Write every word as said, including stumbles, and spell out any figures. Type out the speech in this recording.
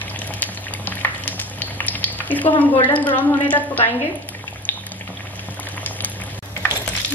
इसको हम golden brown होने तक पकाएंगे।